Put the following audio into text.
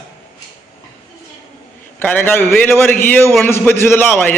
कारण का वेलवर्गीय वनस्पती सुद्धा लावायच्या.